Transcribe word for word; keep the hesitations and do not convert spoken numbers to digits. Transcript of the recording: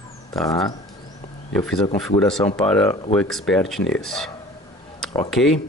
Tá? Eu fiz a configuração para o Expert nesse. Ok?